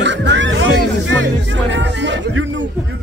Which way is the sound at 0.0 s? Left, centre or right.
Right.